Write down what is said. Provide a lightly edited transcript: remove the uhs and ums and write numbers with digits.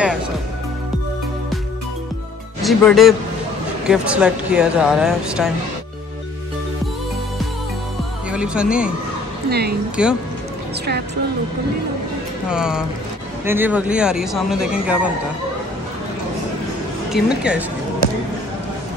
जी birthday gift select किया जा रहा है इस टाइम। ये वाली पसंद नहीं आई? नहीं। क्यों? स्ट्रैप थोड़ा लोकल नहीं लगता। हाँ लेकिन ये बगली आ रही है सामने, देखें क्या बनता है। कीमत क्या है इसकी?